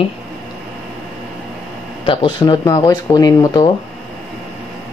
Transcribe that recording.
Tapos sunod mga koys, kunin mo to.